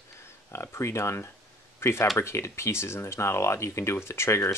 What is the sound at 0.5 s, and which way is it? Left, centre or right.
Speech, left.